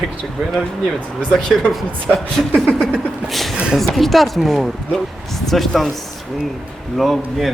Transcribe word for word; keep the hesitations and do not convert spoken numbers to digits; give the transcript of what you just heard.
Bo ja nawet nie wiem, co to jest za kierownica. To jest jakiś Dartmoor. No, coś tam z low, nie.